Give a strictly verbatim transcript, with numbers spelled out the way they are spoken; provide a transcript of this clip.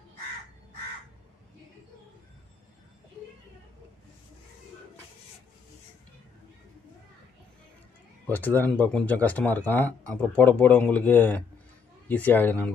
First தான் நண்பா கொஞ்சம் கஷ்டமாக இருக்கும், அப்புறம் போட போட உங்களுக்கு ஈஸியாக ஆகிடும் நண்பா.